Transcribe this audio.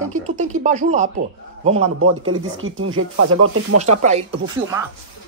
Tu tem que bajular, pô. Vamos lá no bode, que ele disse que tinha um jeito de fazer. Agora eu tenho que mostrar pra ele. Eu vou filmar.